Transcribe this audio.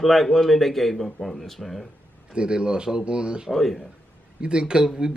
Black women, they gave up on us, man. You think they lost hope on us? Oh, yeah. You think because we